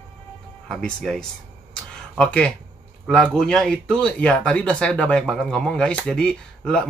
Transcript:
Habis guys. Oke, lagunya itu ya tadi saya udah banyak banget ngomong guys. Jadi.